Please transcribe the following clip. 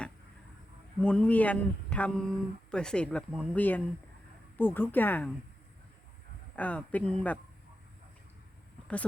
หมุนเวียนทำเกษตรแบบหมุนเวียน ปลูกทุกอย่าง เป็นแบบ ผส